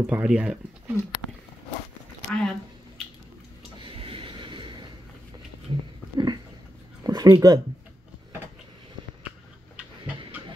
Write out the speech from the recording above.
Pod yet. I have. It's pretty good.